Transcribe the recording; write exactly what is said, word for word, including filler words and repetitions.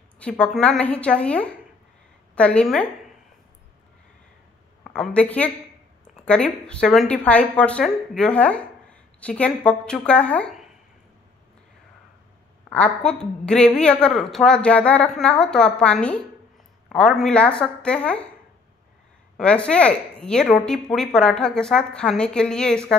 चिपकना नहीं चाहिए तली में। अब देखिए करीब पचहत्तर परसेंट जो है चिकन पक चुका है। आपको ग्रेवी अगर थोड़ा ज़्यादा रखना हो तो आप पानी और मिला सकते हैं। वैसे ये रोटी पूड़ी पराठा के साथ खाने के लिए इसका।